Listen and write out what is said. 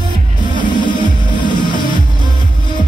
(no speech)